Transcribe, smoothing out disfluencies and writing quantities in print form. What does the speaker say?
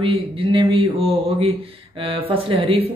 जितने भी वो होगी फसल खरीफ।